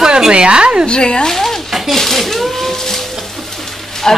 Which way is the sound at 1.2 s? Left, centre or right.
Centre.